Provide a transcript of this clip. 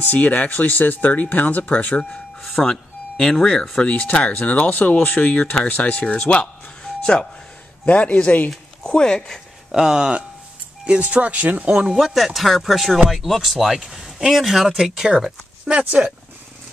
See, it actually says 30 pounds of pressure front and rear for these tires, and it also will show you your tire size here as well. So that is a quick instruction on what that tire pressure light looks like and how to take care of it. And that's it.